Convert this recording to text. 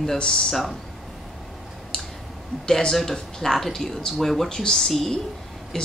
This desert of platitudes where what you see is